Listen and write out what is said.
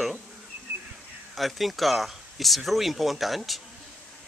I think it's very important.